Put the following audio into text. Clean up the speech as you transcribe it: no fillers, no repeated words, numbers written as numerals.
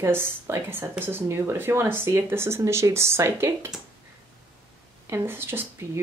Because, like I said, this is new, but if you want to see it, this is in the shade Psychic. And this is just beautiful.